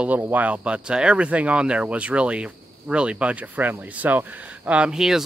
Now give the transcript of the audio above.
A little while, but everything on there was really, really budget friendly. So he is